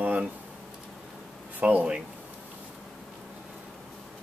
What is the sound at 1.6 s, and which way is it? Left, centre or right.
Speech, right.